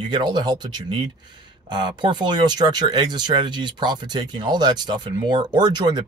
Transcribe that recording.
You get all the help that you need. Portfolio structure, exit strategies, profit taking, all that stuff and more. Or join the